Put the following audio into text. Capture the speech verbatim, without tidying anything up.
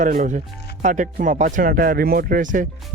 કરેલો છે. આ ટ્રેક્ટરમાં પાછળના ટાયર રિમોટ રહેશે.